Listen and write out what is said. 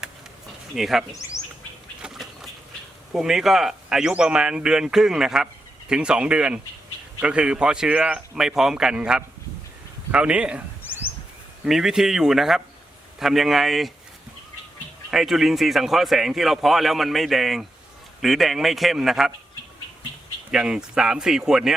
นี่ครับ พวกนี้ก็อายุประมาณเดือนครึ่งนะครับ ถึง2 เดือน ก็คือเพาะเชื้อไม่พร้อมกันครับ คราวนี้มีวิธีอยู่นะครับทำยังไงให้จุลินทรีย์สังเคราะห์แสงที่เราเพาะแล้วมันไม่แดง หรือแดงไม่เข้มนะครับ อย่าง3-4 ขวดเนี้ย